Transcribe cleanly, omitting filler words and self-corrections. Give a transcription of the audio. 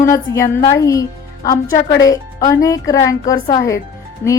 म्हणूनच यंदाही आमच्याकडे अनेक रँकर्स आहेत.